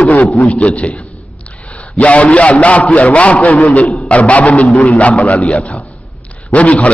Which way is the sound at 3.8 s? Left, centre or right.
Centre.